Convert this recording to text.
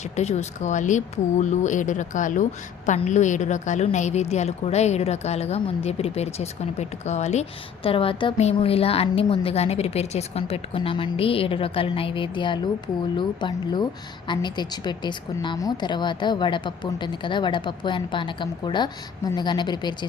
చూసుకోవాలి. పూలు 7 రకాలు, పండ్లు 7 రకాలు, నైవేద్యాలు కూడా 7 రకాలుగా ముందే ప్రిపేర్ చేసుకొని పెట్టుకోవాలి. తర్వాత మేము ఇలా అన్నీ ముందుగానే ప్రిపేర్ చేసుకొని పెట్టుకున్నామండి. 7 రకాల నైవేద్యాలు, పూలు, పండ్లు అన్నీ తెచ్చి పెట్టేసుకున్నాము. తర్వాత వడపప్పు ఉంటుంది కదా, వడపప్పు అండ్ పానకం కూడా ముందుగానే ప్రిపేర్.